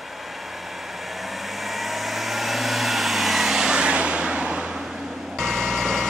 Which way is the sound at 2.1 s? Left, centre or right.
Centre.